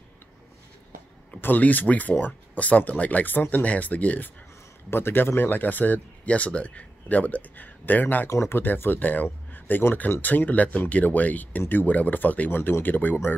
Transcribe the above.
Police reform or something. Like something has to give. But the government, like I said yesterday, the other day, they're not going to put that foot down. They're going to continue to let them get away and do whatever the fuck they want to do and get away with murder.